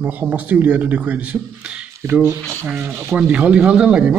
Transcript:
মই সমষ্টি উলিয়াইটো দেখুৱাই দিছোঁ। এইটো অকণমান দীঘল দীঘল যেন লাগিব।